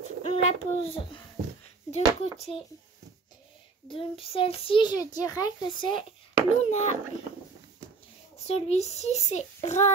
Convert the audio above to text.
On la pose de côté. Donc celle-ci, je dirais que c'est Luna. Celui-ci, c'est Ron.